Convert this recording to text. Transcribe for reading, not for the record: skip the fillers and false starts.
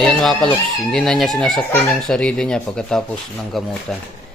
Ayan mga kaluks, hindi na niya sinasaktan yung sarili niya pagkatapos ng gamutan.